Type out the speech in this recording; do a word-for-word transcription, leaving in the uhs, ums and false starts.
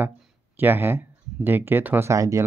क्या है देख के थोड़ा सा आइडिया।